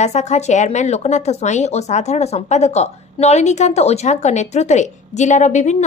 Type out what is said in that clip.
ଶାଖା ଚେୟାରମ୍ୟାନ୍ ଲୋକନାଥ ସ୍ୱାଇଁ ଓ ସାଧାରଣ ସମ୍ପାଦକ ନଳିନୀକାନ୍ତ ଓଝାଙ୍କ ନେତୃତ୍ୱରେ ଜିଲ୍ଲାର ବିଭିନ୍ନ।